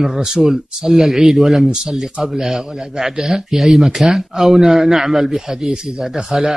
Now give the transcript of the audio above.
الرسول صلى العيد ولم يصلي قبلها ولا بعدها في أي مكان، أو نعمل بحديث إذا دخل.